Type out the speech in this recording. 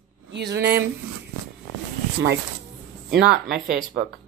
Username, not my Facebook.